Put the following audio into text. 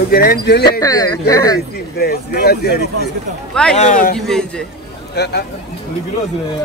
Okay, then Julie Angel is see breast. You never see anything. Why you no go give Angel?